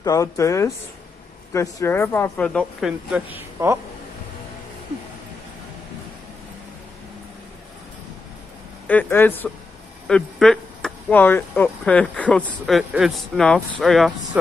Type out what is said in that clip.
Ideas this year, have a look in this shop. It is a bit quiet up here because it is now CSA.